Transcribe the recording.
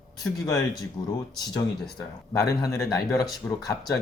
투기과열지구로 지정이 됐어요. 마른 하늘의 날벼락식으로 갑자기.